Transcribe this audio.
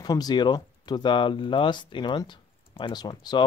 From 0 to the last element minus 1. So.